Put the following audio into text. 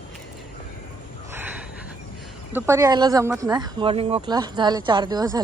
दुपारी यायला जमत नाही मॉर्निंग वॉकला. झाले 4 दिवस झाले.